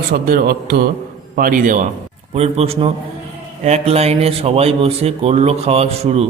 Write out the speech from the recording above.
শব্দের অর্থ পাড়ি দেওয়া। পরের প্রশ্ন, এক লাইনে সবাই বসে করলো খাওয়া শুরু।